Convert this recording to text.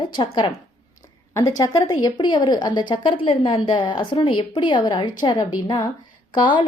சக்கரம். அந்த சக்கரத்தை எப்படி அவர், அந்த சக்கரத்தில் இருந்த அந்த அசுரனை எப்படி அவர் அழிச்சார் அப்படின்னா, கால்.